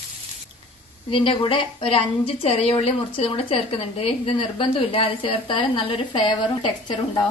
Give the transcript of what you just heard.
ഇതിന്റെ കൂടെ ഒരു 5 ചെറിയ ഉള്ളി മുറിച്ചതും കൂടെ ചേർക്കുന്നുണ്ട്. ഇത് നിർബന്ധമില്ല, അത് ചേർത്താലും നല്ലൊരു ഫ്ലേവറും ടെക്സ്ചറും ഉണ്ടാവും.